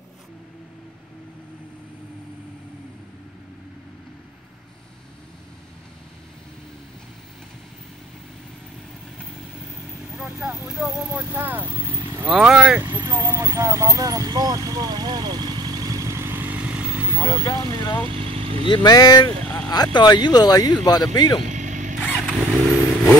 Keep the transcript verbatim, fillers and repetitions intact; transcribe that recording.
We're gonna try, we'll do it one more time. All right. We'll do it one more time. I'll let him launch a little ahead of you. You still got me though. Yeah, man. I, I thought you looked like you was about to beat him.